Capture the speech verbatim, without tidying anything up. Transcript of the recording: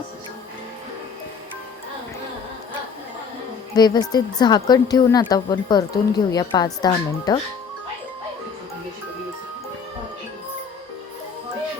व्यवस्थित झाकण ठेवून आता आपण परतून घेऊया पाच दहा मिनटं.